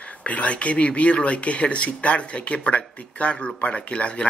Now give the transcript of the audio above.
Pero hay que vivirlo, hay que ejercitarse, hay que practicarlo para que las grandes